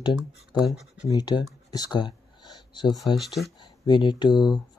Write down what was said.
Newton per meter square. So first we need to